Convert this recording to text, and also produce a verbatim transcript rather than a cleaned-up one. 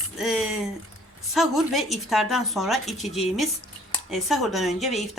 E, sahur ve iftardan sonra içeceğimiz, e, sahurdan önce ve iftardan